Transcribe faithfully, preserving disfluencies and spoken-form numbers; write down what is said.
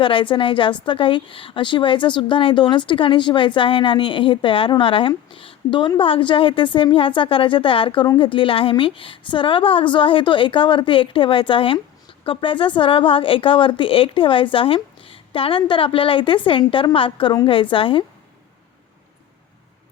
करायचं नाही, जास्त काही शिवायचं सुद्धा नाही, दोनच ठिकाणी शिवायचं आहे आणि हे तयार होणार आहे. दोन भाग जे आहेत ते सेम ह्याच आकाराचे तयार करून घेतलेला आहे मी. सरळ भाग जो आहे तो एकावरती एक ठेवायचा आहे. कपड्याचा सरळ भाग एकावरती एक ठेवायचा आहे. त्यानंतर आपल्याला इथे सेंटर मार्क करून घ्यायचा आहे.